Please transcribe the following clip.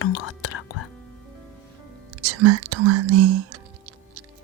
그런 것 같더라고요. 주말 동안에.